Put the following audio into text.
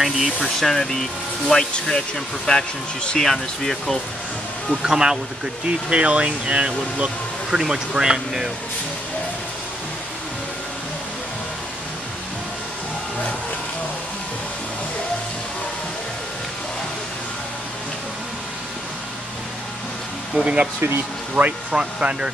98% of the light scratch imperfections you see on this vehicle would come out with a good detailing and it would look pretty much brand new. Moving up to the right front fender.